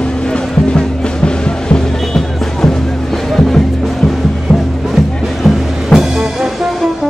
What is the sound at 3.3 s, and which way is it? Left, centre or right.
Music, centre.